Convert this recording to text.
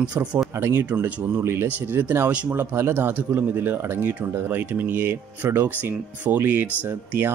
Kaempferol അടങ്ങിയിട്ടുണ്ട് ചുവന്നുള്ളിയിൽ. ശരീരത്തിന് ആവശ്യമുള്ള പല ധാതുക്കളും ഇതിൽ അടങ്ങിയിട്ടുണ്ട്. Vitamin A, ferredoxin, folates,